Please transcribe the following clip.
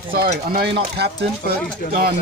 Sorry, I know you're not captain, but